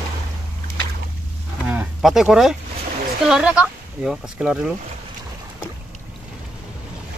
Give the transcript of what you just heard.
Nah, patah ekor ya? Kasih keluar deh, Kak. Yo, kasih keluar dulu.